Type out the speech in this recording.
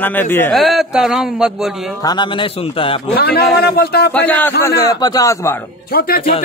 थाना में भी है। थाना में मत बोलिए, थाना में नहीं सुनता है आप लोग। थाना वाला बोलता है 50 बार गए, 50 बार। छोटे छोटे।